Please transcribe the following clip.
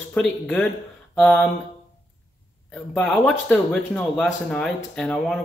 Pretty good. But I watched the original last night, and I want to